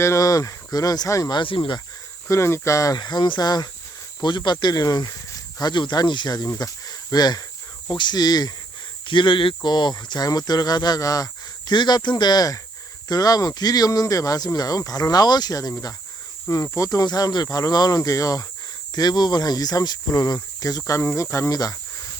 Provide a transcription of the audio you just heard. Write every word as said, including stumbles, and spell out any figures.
는 그런 산이 많습니다. 그러니까 항상 보조 배터리는 가지고 다니셔야 됩니다. 왜? 혹시 길을 잃고 잘못 들어가다가 길 같은데 들어가면 길이 없는 데 많습니다. 그럼 바로 나오셔야 됩니다. 음, 보통 사람들 바로 나오는데요. 대부분 한 이십, 삼십 퍼센트는 계속 갑니다.